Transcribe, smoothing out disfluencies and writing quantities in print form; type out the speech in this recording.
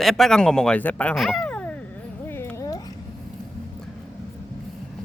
새빨간 거 먹어야지, 새빨간 거.